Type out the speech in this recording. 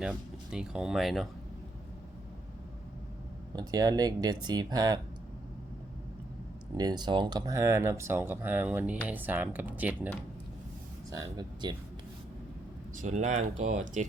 นะครับนี่ของใหม่เนาะ วันที่เลขเด็ดสีภาค เด่น2กับ5นะครับ2กับ5วันนี้ให้3กับ7นะครับ3กับ7ส่วนล่างก็7